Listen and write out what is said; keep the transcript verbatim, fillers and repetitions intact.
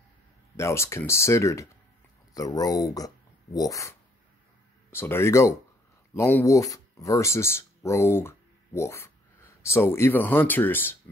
That was considered the rogue wolf. So there you go. Lone wolf versus rogue wolf. So even hunters